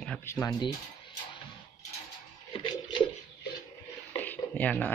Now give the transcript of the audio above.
Habis mandi. Ini anak.